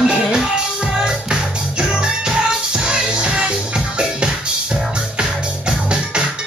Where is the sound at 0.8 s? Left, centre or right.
Centre.